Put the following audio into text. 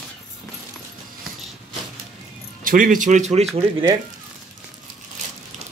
छुरी भी, छुरी छुरी छुरी ब्लेड।